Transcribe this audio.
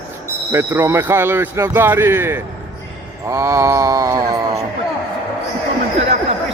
Петро Михайлович на вдарі. В коментарях.